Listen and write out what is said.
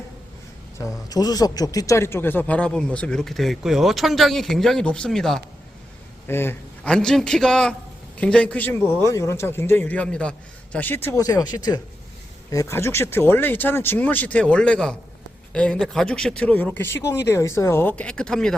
자, 조수석 쪽 뒷자리 쪽에서 바라본 모습 이렇게 되어 있고요. 천장이 굉장히 높습니다. 예, 앉은 키가 굉장히 크신 분 이런 차 굉장히 유리합니다. 자, 시트 보세요. 시트. 예, 가죽 시트. 원래 이 차는 직물 시트예요, 원래가. 예, 근데 가죽 시트로 이렇게 시공이 되어 있어요. 깨끗합니다.